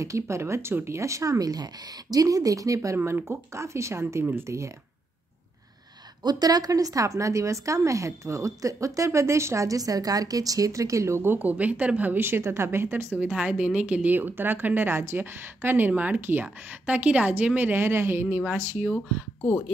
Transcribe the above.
की पर्वत चोटियाँ शामिल हैं, जिन्हें देखने पर मन को काफ़ी शांति मिलती है। उत्तराखंड स्थापना दिवस का महत्व। उत्तर प्रदेश राज्य सरकार के क्षेत्र के लोगों को बेहतर भविष्य तथा बेहतर सुविधाएं देने के लिए उत्तराखंड राज्य का निर्माण किया, ताकि राज्य में रह रहे निवासियों को।